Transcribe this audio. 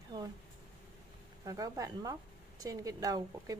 Thôi. Và các bạn móc trên cái đầu của cái.